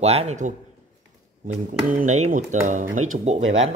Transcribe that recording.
Quá thì thôi, mình cũng lấy một mấy chục bộ về bán.